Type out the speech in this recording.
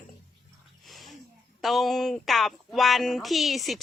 ตรงกับวันที่